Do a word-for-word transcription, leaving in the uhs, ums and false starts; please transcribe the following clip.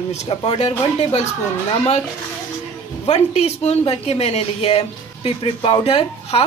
मिर्च का powder, one table spoon नमक, वन टीस्पून बल्कि मैंने लिया है pepper powder, half.